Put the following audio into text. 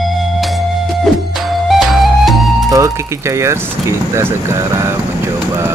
Oke Kincayers, kita sekarang mencoba